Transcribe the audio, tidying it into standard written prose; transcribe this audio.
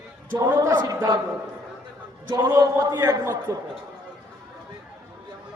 জনতা সিদ্ধান্ত, জনমতই একমাত্র পথ।